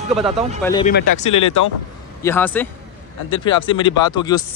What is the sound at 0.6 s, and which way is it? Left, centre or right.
Speech, centre.